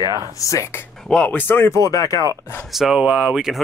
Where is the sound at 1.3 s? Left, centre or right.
Left.